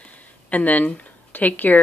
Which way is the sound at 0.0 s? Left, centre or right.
Centre.